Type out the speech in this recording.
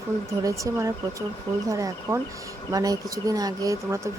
ফুল ধরেছে, মানে প্রচুর ফুল ধরে এখন। মানে কিছুদিন আগে তোমরা তো।